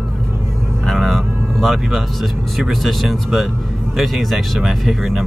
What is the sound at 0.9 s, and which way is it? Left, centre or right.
Speech, centre.